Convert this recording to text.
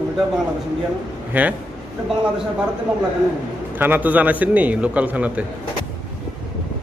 এটা বাংলাদেশ ইন্ডিয়া না? হ্যাঁ, এটা বাংলাদেশ আর ভারতের মামলা কেন? থানাতে জানাইছেন নি, লোকাল থানাতে?